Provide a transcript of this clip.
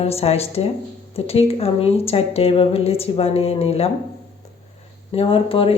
সাইজটা। তো ঠিক আমি চারটে এভাবে লেচি বানিয়ে নিলাম। নেওয়ার পরে।